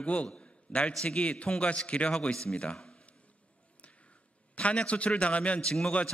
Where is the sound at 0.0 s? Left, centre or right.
Left.